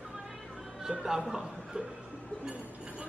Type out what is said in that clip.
Shut up.